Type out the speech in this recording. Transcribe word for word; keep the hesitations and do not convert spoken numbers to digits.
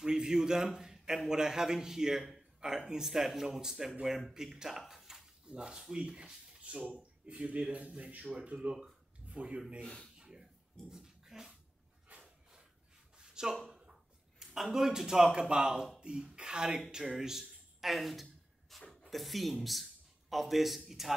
Review them. And what I have in here are instead notes that weren't picked up last week. So if you didn't, make sure to look for your name here. Okay. So I'm going to talk about the characters and the themes of this Italian.